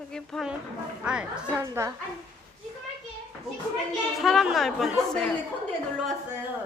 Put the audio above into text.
여기 방, 아, 죄송합니다. 사람 나올 뻔했어요. 콘도에 놀러 왔어요.